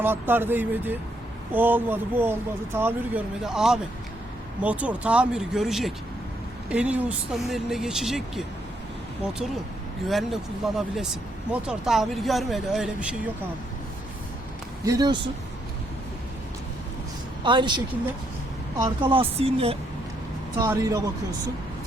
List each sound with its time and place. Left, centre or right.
0.0 s speech: centre
14.8 s speech: centre
17.4 s speech: centre